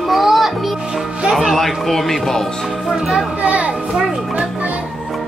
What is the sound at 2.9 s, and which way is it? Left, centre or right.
Speech, centre.